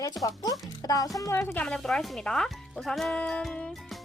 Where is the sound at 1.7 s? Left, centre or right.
Centre.